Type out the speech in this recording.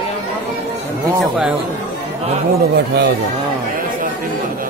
पीछे को आया हूँ। बैठा है। हाँ।